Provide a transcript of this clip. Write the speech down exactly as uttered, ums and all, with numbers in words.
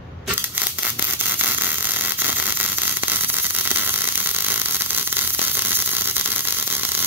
(no speech)